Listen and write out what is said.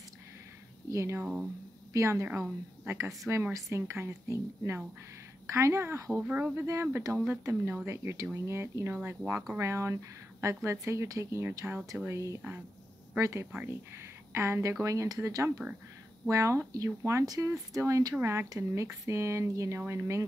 You know, be on their own, like a swim or sink kind of thing. No, kind of hover over them, but don't let them know that you're doing it. You know, like walk around. Like let's say you're taking your child to a birthday party and they're going into the jumper. Well, you want to still interact and mix in, you know, and mingle.